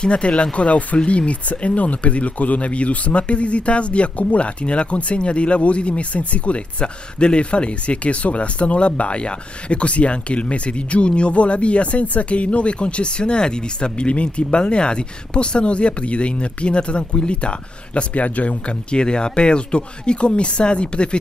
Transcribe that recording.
Pignatella ancora off limits e non per il coronavirus, ma per i ritardi accumulati nella consegna dei lavori di messa in sicurezza delle falesie che sovrastano la baia. E così anche il mese di giugno vola via senza che i 9 concessionari di stabilimenti balneari possano riaprire in piena tranquillità. La spiaggia è un cantiere aperto, i commissari prefettitizi